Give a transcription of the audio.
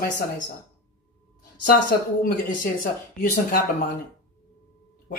Samaysanaysaa, saasaad ugu magaciisanaysaa, yuusan kaa dhammaanin.